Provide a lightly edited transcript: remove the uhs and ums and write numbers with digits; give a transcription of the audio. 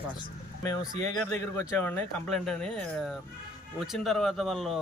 మేము సీఏ గారి దగ్గరికి వచ్చామండి కంప్లైంట్ అని. వచ్చిన తర్వాత వాళ్ళు.